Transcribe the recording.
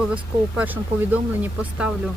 Обов'язково в першому повідомленні поставлю.